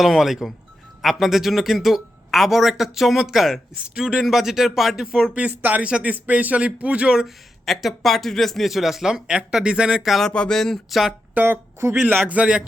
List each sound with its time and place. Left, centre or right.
0.0 s speech: centre
3.8 s a man's voice: centre
4.2 s speech: centre
5.3 s speech: right
5.8 s speech: right
6.1 s speech: right
7.1 s speech: centre
10.0 s speech: centre
10.2 s speech: centre
10.8 s speech: centre
11.3 s speech: right
11.8 s a man's voice: right
12.3 s speech: right